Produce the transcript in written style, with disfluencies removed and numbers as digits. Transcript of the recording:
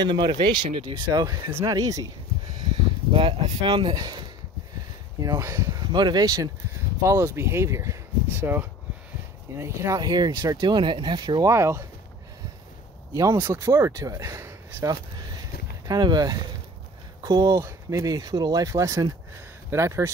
The motivation to do so is not easy, but I found that, you know, motivation follows behavior. So, you know, you get out here and you start doing it, and after a while, you almost look forward to it. So, kind of a cool, maybe little life lesson that I personally